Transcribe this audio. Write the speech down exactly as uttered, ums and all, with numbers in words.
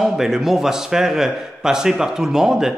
Ben, le mot va se faire passer par tout le monde.